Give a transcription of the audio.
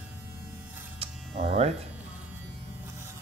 All right.